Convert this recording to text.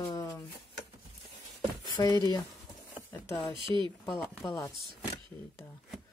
Fairy, это фей палац. Фей, да.